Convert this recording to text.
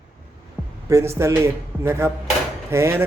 เป็นสแตนเลสนะครับแท้นะ